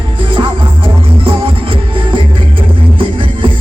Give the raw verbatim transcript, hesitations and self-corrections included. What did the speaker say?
สาวบางโพ